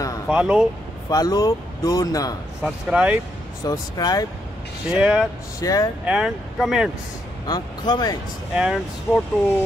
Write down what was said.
Follow. Follow Dona. Subscribe. Subscribe. Share. Share. And comments. And comments. And support to.